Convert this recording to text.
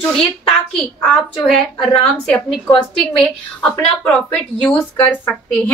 जुड़िए ताकि आप जो है आराम से अपनी कॉस्टिंग में अपना प्रॉफिट यूज कर सकते हैं।